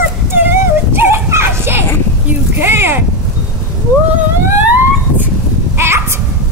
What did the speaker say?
You can't. What? At?